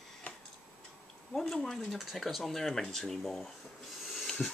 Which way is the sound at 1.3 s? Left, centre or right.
Centre.